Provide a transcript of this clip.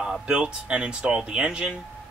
Built and installed the engine.